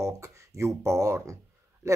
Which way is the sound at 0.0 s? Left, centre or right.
Right.